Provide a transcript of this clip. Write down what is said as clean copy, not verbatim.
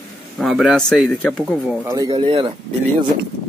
Um abraço aí, daqui a pouco eu volto. Fala aí, galera, beleza?